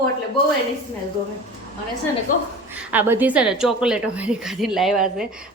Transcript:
એટલે બહુ એની સ્મેલ ગમે. અને છે ને કહું, આ બધી છે ને ચોકલેટ અમેરિકાથી લાવ્યા છે.